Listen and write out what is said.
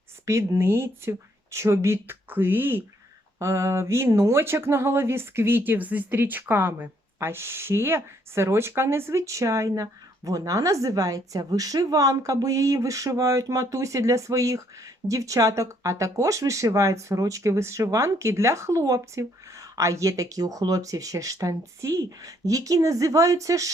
Спідницю, чобітки, віночок на голові з квітів зі стрічками. А ще сорочка незвичайна. Вона називається вишиванка, бо її вишивають матусі для своїх дівчаток, а також вишивають сорочки-вишиванки для хлопців. А є такі у хлопців ще штанці, які називаються.